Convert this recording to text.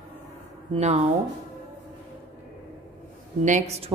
Now next.